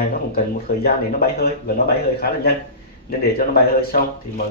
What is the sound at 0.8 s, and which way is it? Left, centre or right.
Speech, left.